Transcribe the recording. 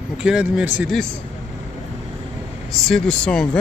وكاين هاد المرسيدس C 220.